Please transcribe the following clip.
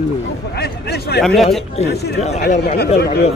عملت على 400.